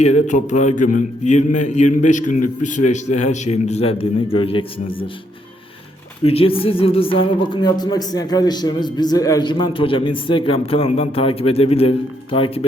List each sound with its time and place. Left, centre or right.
0.0 s speech: left
6.2 s speech: left